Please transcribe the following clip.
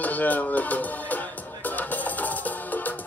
Lekker.